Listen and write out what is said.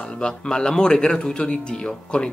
Ma l'amore gratuito di Dio. Con il